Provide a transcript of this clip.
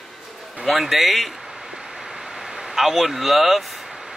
One day, I would love